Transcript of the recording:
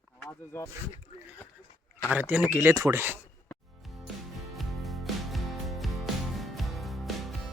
अर्ध्याने गेलेत पुढे.